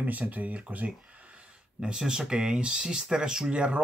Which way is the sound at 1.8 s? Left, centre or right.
Centre.